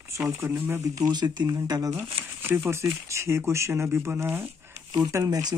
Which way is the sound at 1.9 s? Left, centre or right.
Right.